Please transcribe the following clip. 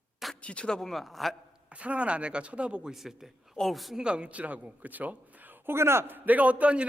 딱 뒤쳐다보면 사랑하는 아내가 쳐다보고 있을 때, 어우, 순간 움찔하고, 그렇죠? 혹여나 내가 어떠한 일을